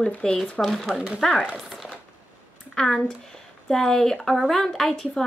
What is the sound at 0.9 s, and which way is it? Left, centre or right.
Speech, centre.